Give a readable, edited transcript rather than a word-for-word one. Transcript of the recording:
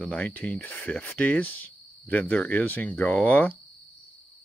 The 1950s than there is in Goa?